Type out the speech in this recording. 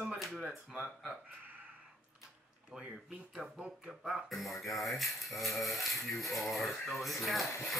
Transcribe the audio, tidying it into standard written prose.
Somebody do that to my. Go here, binka bonka ba. My guy, you are Stole his cat.